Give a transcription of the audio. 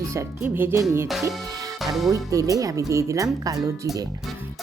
আর কি ভেজে নিয়েছি। আর ওই তেলেই আমি দিয়ে দিলাম কালো জিরে।